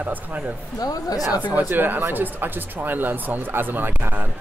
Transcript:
That's kind of No, that's, I think how I do it, and I just try and learn songs as and when I can.